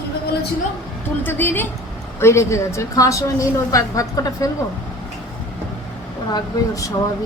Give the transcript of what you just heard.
তুলবে বলেছিল, তুলতে দিইনি, ওই রেখে গেছে। খাওয়ার সময় নিয়ে ওই ভাত কটা ফেলবো, ও রাখবে, ওর স্বাভাবিক।